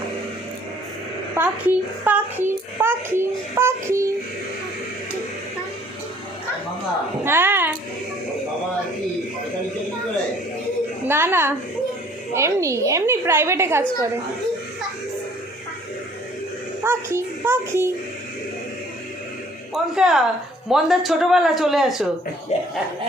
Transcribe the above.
পাখি পাখি পাখি পাখি। হ্যাঁ। বাবা কি সরকারি চাকরি করে? না না, এমনি এমনি প্রাইভেটে কাজ করে। পাখি পাখি। পঙ্কা, মন্দার ছোটবেলা চলে আসো।